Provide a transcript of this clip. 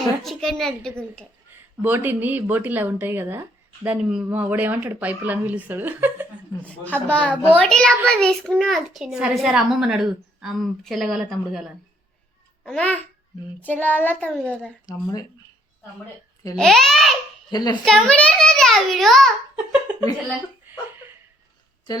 Chicken అడ్డుకుంటే. బోటిని బోటిలా ఉంటాయి కదా, దాన్ని మా వాడు ఏమంటాడు, పైపులు అని పిలుస్తాడు. అబ్బా, బోటీలు అబ్బా తీసుకున్నా వచ్చిన. సరే సరే, అమ్మమ్మని అడుగు, చెల్లగాల తమ్ముడు కాల. అమ్మా, చెల్లె తమ్ముడు కదా? తమ్ముడే. తమ్ముడే. చెల్లె. చెల్లె. తమ్ముడే కదా వీడు. చెల్లె.